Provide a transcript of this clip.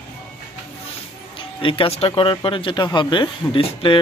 এই কাজটা করার পরে যেটা হবে, ডিসপ্লে।